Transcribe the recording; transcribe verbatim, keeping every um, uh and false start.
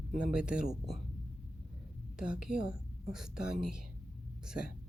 Набити руку. Так, і останній. Все.